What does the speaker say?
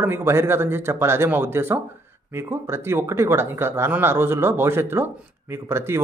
మీకు బహిర్గతం చేసి చెప్పాలి, అదే మా ఉద్దేశం. మీకు ప్రతి ఒక్కటి కూడా ఇంకా రానున్న రోజుల్లో భవిష్యత్తులో మీకు ప్రతి